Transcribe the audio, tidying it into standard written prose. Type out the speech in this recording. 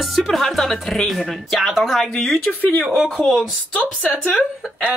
Super hard aan het regenen. Ja, dan ga ik de YouTube video ook gewoon stopzetten. En